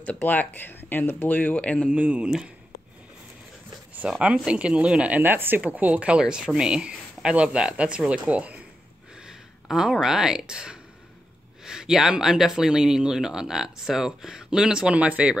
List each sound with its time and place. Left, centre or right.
0.2 s speech: left
1.9 s speech: right
2.2 s speech: centre
4.0 s speech: centre
5.1 s speech: right
5.6 s speech: right
5.9 s speech: right
9.1 s speech: centre
14.9 s speech: right